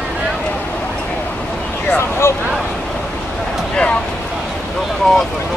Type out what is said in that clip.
Yeah. No cause or no.